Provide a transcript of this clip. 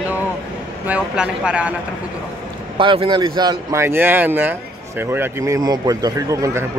Nuevos planes para nuestro futuro. Para finalizar, mañana se juega aquí mismo Puerto Rico contra República.